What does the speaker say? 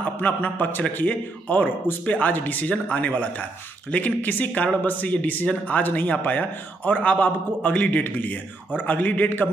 अपना अपना पक्ष रखिए और उस पर आज डिसीजन आने वाला था, लेकिन किसी कारणवश से ये डिसीजन आज नहीं आ पाया और अब आपको अगली डेट मिली है। और अगली डेट कब?